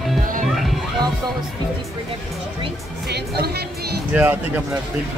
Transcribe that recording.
$12.50 for an average drink. Sam's not happy. Yeah, I think I'm gonna have big.